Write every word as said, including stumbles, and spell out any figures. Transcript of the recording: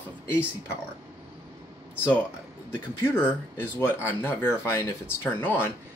Of A C power. So the computer is what I'm not verifying if it's turned on.